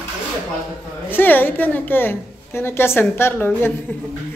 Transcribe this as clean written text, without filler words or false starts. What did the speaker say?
Sí, ahí tiene que asentarlo bien.